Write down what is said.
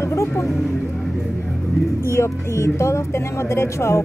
El grupo y todos tenemos derecho a